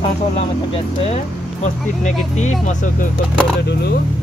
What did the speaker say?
Solar macam biasa, positif negatif masuk ke controller dulu.